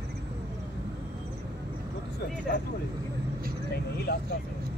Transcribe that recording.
नहीं, लास्ट कहाँ से?